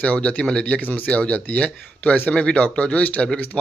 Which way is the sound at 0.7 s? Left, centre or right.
Left.